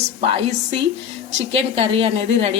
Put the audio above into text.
Spicy chicken curry అనేది ready.